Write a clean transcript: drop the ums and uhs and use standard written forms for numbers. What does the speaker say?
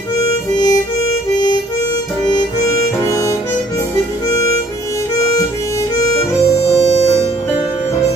(no speech)